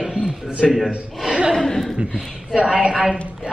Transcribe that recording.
Let's say yes. So I